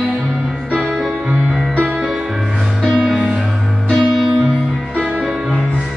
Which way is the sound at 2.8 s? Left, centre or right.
Centre.